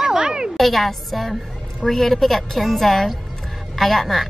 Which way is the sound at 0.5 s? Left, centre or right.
Centre.